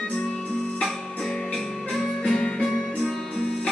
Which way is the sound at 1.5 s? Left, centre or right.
Centre.